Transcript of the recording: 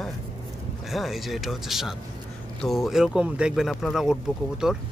হ্যাঁ, এই যে এটা হচ্ছে 7। তো এরকম দেখবেন আপনারা উঠবো কবুতর।